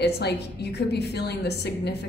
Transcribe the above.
It's like you could be feeling the significant